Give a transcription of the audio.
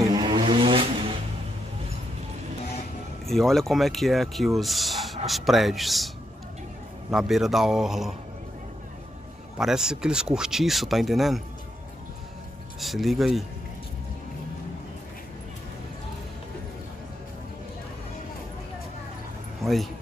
E olha como é que é aqui os prédios na beira da orla. Parece aqueles cortiços, tá entendendo? Se liga aí. Olha aí.